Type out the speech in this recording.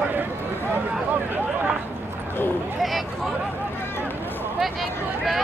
Her ankle. Her ankle.